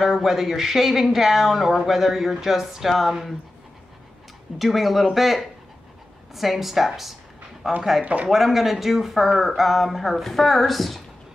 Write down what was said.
Whether you're shaving down or whether you're just doing a little bit, same steps. Okay, but what I'm gonna do for her first